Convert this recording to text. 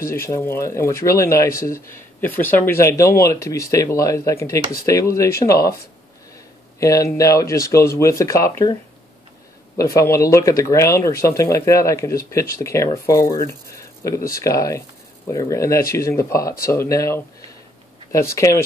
Position I want. And what's really nice is if for some reason I don't want it to be stabilized, I can take the stabilization off, and now it just goes with the copter. But if I want to look at the ground or something like that, I can just pitch the camera forward, look at the sky, whatever, and that's using the pot. So now that's camera.